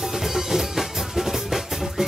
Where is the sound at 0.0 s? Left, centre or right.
Centre.